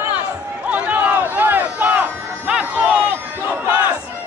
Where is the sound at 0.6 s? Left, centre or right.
Right.